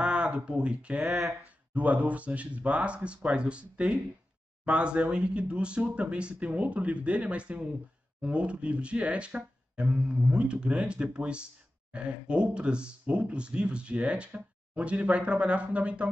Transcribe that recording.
Do Paul Ricoeur, do Adolfo Sanches Vasques, quais eu citei, mas é o Henrique Dussel, também citei um outro livro dele, mas tem um outro livro de ética, é muito grande, depois outros livros de ética, onde ele vai trabalhar fundamentalmente.